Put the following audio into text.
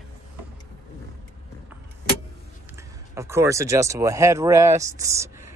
Of course, adjustable headrests.